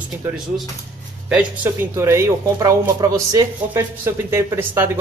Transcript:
Os pintores usam. Pede pro seu pintor aí, ou compra uma pra você, ou pede pro seu pinteiro emprestado igual.